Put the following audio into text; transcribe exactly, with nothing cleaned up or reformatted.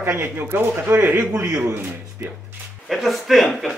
Пока нет ни у кого, которые регулируемые спектр. Это стенд,